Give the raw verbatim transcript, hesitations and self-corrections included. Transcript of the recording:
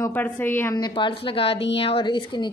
ऊपर से ये हमने पर्ल्स लगा दी हैं और इसके नीचे।